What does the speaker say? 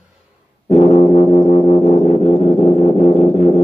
(no speech)